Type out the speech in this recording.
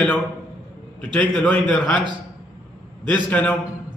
Allowed to take the law in their hands. This kind of